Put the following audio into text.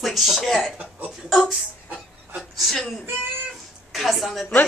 Like shit. Oops. Shouldn't cuss on the thing.